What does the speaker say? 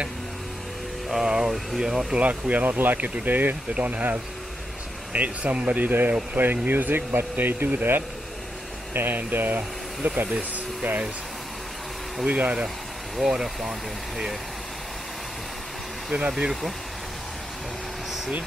We are not lucky today. They don't have somebody there playing music, but they do that. And look at this, guys. We got a water fountain here. Isn't that beautiful? See?